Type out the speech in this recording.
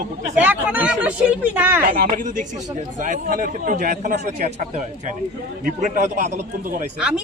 এখন আর আমরা শিল্পী নাই। আমরা কিন্তু দেখছি জায়েদ খানের ক্ষেত্রেও জায়েদ খান আসলে চেয়ার ছাড়তে হয় চায়নি, নিপুণেরটা হয়তো আদালত পর্যন্ত করাইছে। আমি।